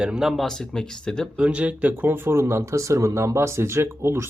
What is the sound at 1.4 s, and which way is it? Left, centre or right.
Speech, centre.